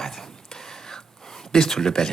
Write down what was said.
Bir türlü.